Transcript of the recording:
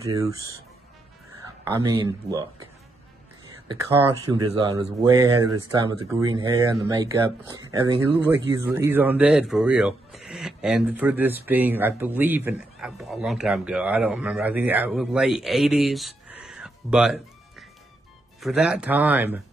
Juice. I mean, look. The costume design was way ahead of its time with the green hair and the makeup. I mean, he looks like he's undead for real. And for this being, I believe, a long time ago, I don't remember. I think it was late 80s. But for that time,